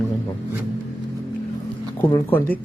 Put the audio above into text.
ของคุณ คุณเป็นคนที่